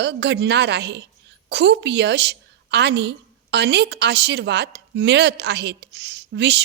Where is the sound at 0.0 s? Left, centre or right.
Right.